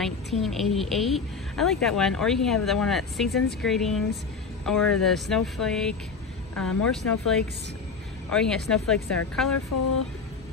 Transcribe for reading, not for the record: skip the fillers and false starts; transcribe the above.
1988. I like that one. Or you can have the one at Season's Greetings, or the snowflake, more snowflakes, or you can get snowflakes that are colorful.